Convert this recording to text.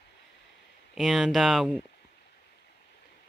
And